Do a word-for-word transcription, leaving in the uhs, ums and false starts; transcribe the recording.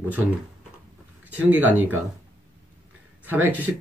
뭐 전 체중계가 아니니까. 사백칠십.